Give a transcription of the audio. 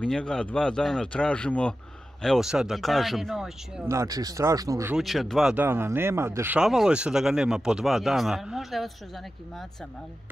Njega 2 dana tražimo, evo sad da kažem, I dan i noć, evo. Znači strašnog žuća 2 dana nema, dešavalo je se da ga nema po 2 dana. Jeste, ali možda je otišao za nekim macama, ali.